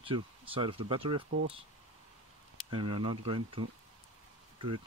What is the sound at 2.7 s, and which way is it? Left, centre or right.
Speech, centre.